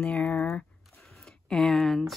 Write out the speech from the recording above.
There. And